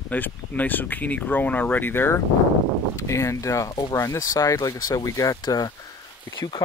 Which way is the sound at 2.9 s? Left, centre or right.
Left.